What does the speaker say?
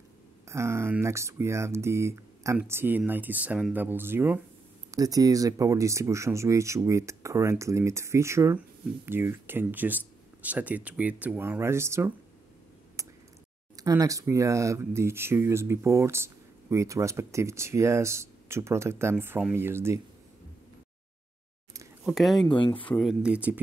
And next we have the MT9700. That is a power distribution switch with current limit feature. You can just set it with one resistor. And next we have the two USB ports with respective TVS to protect them from ESD. Okay, going through the TP.